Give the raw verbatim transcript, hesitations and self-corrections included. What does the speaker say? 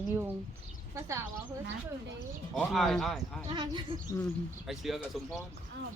ยุง ภาษาวะเพื่อ อ๋ออ้ายอ้ายอ้าย อืม ไอเสือกับสมพร อ้าว